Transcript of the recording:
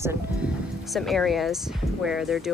And some areas where they're doing.